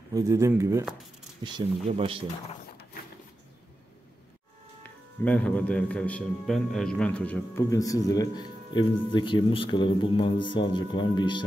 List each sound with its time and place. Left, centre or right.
0.1 s speech: centre
1.4 s speech: right
5.2 s a man's voice: centre